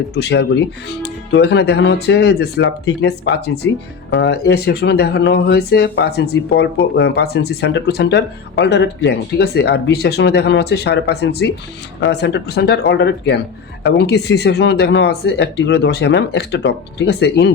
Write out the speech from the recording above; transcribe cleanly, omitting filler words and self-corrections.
একটু শেয়ার করি। তো এখানে দেখানো হচ্ছে যে স্ল্যাব থিকনেস 5 ইঞ্চি, এ সেকশনে দেখানো হয়েছে 5 ইঞ্চি পল, 5 ইঞ্চি center to center altered crank, ঠিক আছে। আর বি সেকশনে দেখানো হচ্ছে 5.5 ইঞ্চি center to center altered crank, এবং কি সি সেকশনে দেখানো আছে একটি করে 10 mm এক্সট্রা টপ, ঠিক আছে, ইন।